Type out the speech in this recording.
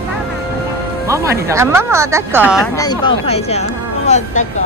妈妈你啊，妈妈抱こ，那你帮我拍一下，妈妈抱こ。